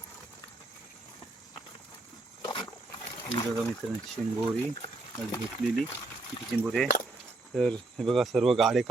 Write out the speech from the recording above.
ही बघा मित्रांनो, चिंबोरी आज घेतलेली. किती चिंबोरी आहे. तर हे बघा, सर्व गाडे.